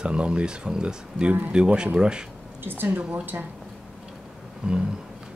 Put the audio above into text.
Are normally it's fungus. Do you wash the brush? Just underwater.